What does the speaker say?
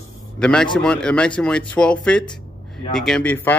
The maximum is 12 feet. Yeah. It can be 5.